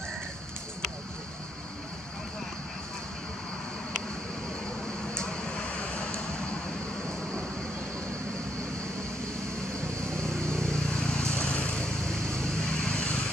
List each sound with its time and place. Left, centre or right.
5.1 s vehicle: left
10.2 s vehicle: centre
11.3 s vehicle: left
12.0 s vehicle: centre